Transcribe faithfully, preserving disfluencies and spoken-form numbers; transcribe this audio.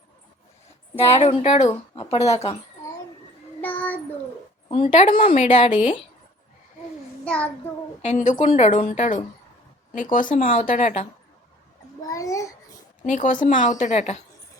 Daddy ఉంటాడు అప్పటిదాకా. ఉంటాడు మమ్మీ డాడీ. ఎందుకు ఉండడు? ఉంటాడు. నీకోసం ఆగుతాడట, నీకోసం ఆగుతాడట.